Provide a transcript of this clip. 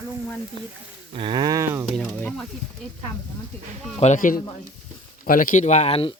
ลงวันพี อ้าว พี่น้องเอ้ย ต้องว่า 11 ค่ำมันถือวันพี ข้อยละคิดว่าอัน